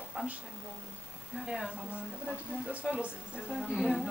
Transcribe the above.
Auch anstrengend, glaube ich. Ja. Aber das war lustig. Das war